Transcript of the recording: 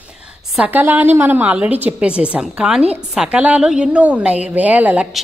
సకలాని మనం ఆల్రెడీ చెప్పేసేసాం, కానీ సకలాలో ఎన్నో ఉన్నాయి, వేల లక్ష.